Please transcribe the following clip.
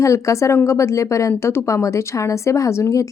हलकासा रंग बदलेपर्यंत तुपामध्ये छान असे भाजून घेतले.